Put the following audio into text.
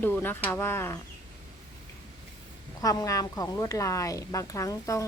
ดูนะคะว่า ความงามของลวดลายบางครั้งต้อง